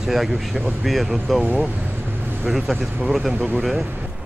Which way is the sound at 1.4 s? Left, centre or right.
Right.